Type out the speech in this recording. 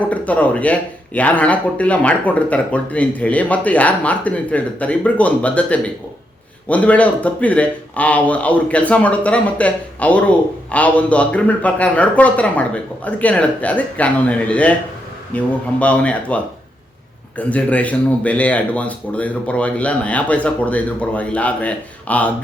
ಕೊಟ್ಟಿರ್ತಾರೋ ಅವರಿಗೆ, ಯಾರು ಹಣ ಕೊಟ್ಟಿಲ್ಲ ಮಾಡ್ಕೊಂಡಿರ್ತಾರೆ ಕೊಡ್ತೀನಿ ಅಂತ ಹೇಳಿ, ಮತ್ತು ಯಾರು ಮಾರ್ತೀನಿ ಅಂತ ಹೇಳಿರ್ತಾರೆ, ಇಬ್ಬರಿಗೂ ಒಂದು ಬದ್ಧತೆ ಬೇಕು. ಒಂದು ವೇಳೆ ಅವ್ರು ತಪ್ಪಿದರೆ ಅವ್ರು ಕೆಲಸ ಮಾಡೋ ಥರ ಮತ್ತು ಅವರು ಆ ಒಂದು ಅಗ್ರಿಮೆಂಟ್ ಪ್ರಕಾರ ನಡ್ಕೊಳ್ಳೋ ಥರ ಮಾಡಬೇಕು. ಅದಕ್ಕೇನು ಹೇಳುತ್ತೆ? ಅದಕ್ಕೆ ಕಾನೂನು ಏನು ಹೇಳಿದೆ? ನೀವು ಸಂಭಾವನೆ ಅಥವಾ ಕನ್ಸಿಡ್ರೇಷನ್ನು, ಬೆಲೆ, ಅಡ್ವಾನ್ಸ್ ಕೊಡದೇ ಇದ್ರೂ ಪರವಾಗಿಲ್ಲ, ನಯಾ ಪೈಸಾ ಕೊಡದೇ ಇದ್ರೂ ಪರವಾಗಿಲ್ಲ, ಆದರೆ ಆ.